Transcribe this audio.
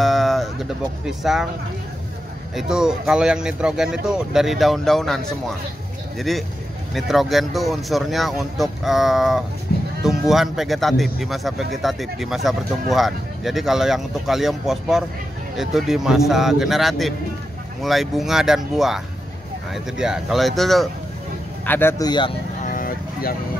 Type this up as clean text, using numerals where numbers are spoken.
Gedebok pisang itu kalau yang nitrogen itu dari daun-daunan semua. Jadi nitrogen tuh unsurnya untuk tumbuhan vegetatif, di masa vegetatif, di masa pertumbuhan. Jadi kalau yang untuk kalium fosfor itu di masa generatif, mulai bunga dan buah. Nah itu dia. Kalau itu tuh ada tuh yang.